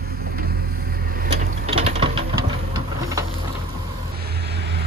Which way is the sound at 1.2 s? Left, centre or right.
Centre.